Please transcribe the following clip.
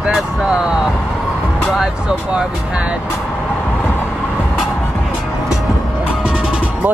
Best drive so far we've had.